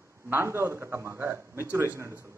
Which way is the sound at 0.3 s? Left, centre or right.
Right.